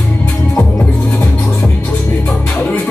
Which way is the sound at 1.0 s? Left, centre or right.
Left.